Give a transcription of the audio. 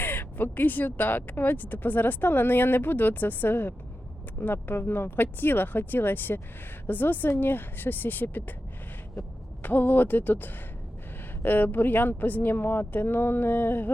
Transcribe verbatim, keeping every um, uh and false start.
Поки що так. Бачите, позаростала, але я не буду це все, напевно, хотіла, хотіла ще з осені щось ще підполоти тут, е, бур'ян познімати. Ну не.